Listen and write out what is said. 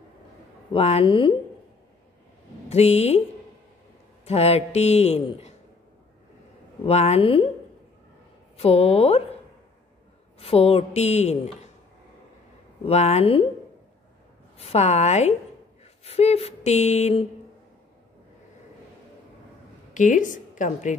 1, 3, 13. 1, 4, 14. 1, 5, 15. Kids, complete.